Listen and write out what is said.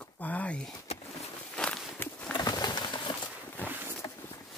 ไป